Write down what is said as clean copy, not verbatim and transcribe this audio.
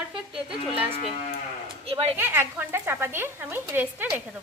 Perfect এতে চলে আসবে। এবার একে 1 ঘন্টা চাপা দিয়ে আমি রেস্টে রেখে দেবো।